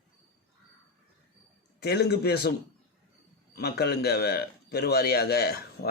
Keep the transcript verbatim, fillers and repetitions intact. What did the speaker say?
தெலுங்கு பேசும் மக்கள் இங்கே பெருவாரியாக.